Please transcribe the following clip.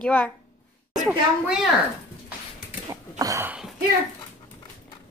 You are. Put it down where? Here.